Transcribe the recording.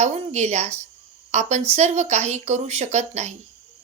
गेल्यास आपण सर्व काही करू शकत नाही.